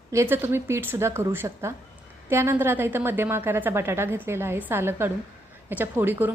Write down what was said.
याचं तुम्ही पीठसुद्धा करू शकता. त्यानंतर आता इथं मध्यम आकाराचा बटाटा घेतलेला आहे, सालं काढून याच्या फोडी करून.